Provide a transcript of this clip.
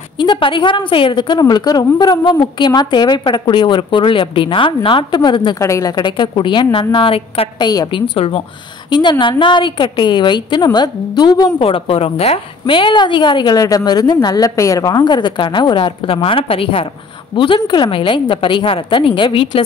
இந்த பரிகாரம் செய்யறதுக்கு நம்மளுக்கு ரொம்ப ரொம்ப முக்கியமாக தேவைப்படக்கூடிய ஒரு பொருள் அப்படின்னா நாட்டு மருந்து கடையில் கிடைக்கக்கூடிய நன்னாரை கட்டை அப்படின்னு சொல்லுவோம். இந்த நன்னாரி கட்டையை வைத்து நம்ம தூபம் போட போறோங்க. மேலதிகாரிகளிடமிருந்து நல்ல பெயர் வாங்குறதுக்கான ஒரு அற்புதமான பரிகாரம். புதன்கிழமையில இந்த பரிகாரத்தை நீங்க வீட்டில்